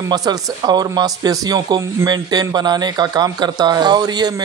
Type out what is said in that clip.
Muscles और मांसपेशियों को मेंटेन बनाने का काम करता है। और ये।